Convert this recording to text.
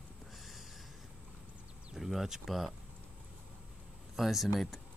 Drugače pa, fajn se imejte.